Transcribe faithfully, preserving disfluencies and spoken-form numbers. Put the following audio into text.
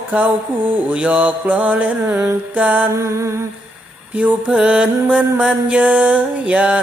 เข้าคู่หยอกล้อเล่นกัน ผิวเผินเหมือนมันเยอะยา